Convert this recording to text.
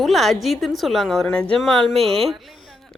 ஊரில் அஜித்துன்னு சொல்லுவாங்க அவர் நிஜமாலுமே.